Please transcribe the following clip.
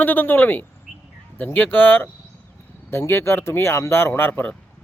देतो ना तुम्हाला मी. धंगेकर, धंगेकर, तुम्ही आमदार होणार परत.